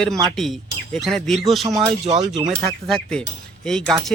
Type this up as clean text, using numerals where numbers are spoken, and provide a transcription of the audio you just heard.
মাটি এখানে দীর্ঘ সময় জল জমে থাকতে থাকতে এই গাছের।